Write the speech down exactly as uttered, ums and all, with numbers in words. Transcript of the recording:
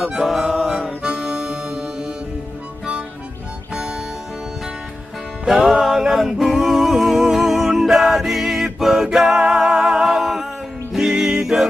Abadi. Tangan bunda dipegang di depan.